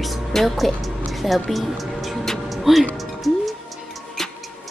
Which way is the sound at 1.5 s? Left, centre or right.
Centre.